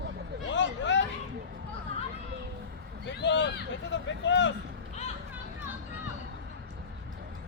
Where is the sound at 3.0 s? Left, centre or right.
Left.